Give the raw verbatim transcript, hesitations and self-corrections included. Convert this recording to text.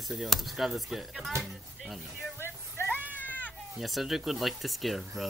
This video and subscribe. Let's get, um, I don't know. Yeah, Cedric would like to scare, bro.